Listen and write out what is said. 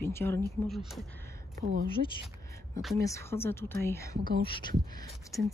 Pięciornik może się położyć. Natomiast wchodzę tutaj w gąszcz w tym.